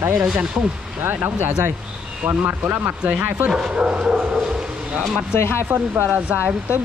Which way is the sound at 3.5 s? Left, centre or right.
Centre.